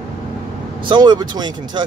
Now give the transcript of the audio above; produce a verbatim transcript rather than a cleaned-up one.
Somewhere between Kentucky.